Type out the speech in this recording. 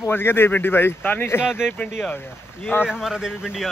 पहुंच गए देवी पिंडी भाई। तानिश का देवी पिंडी आ गया। ये हमारा देवी पिंडी।